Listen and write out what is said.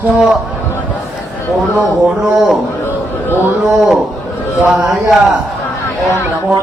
သု ႁူလူ ႁူလူ ႁူလူ သႁႃႇယ ဢူမ် ၼမေႃး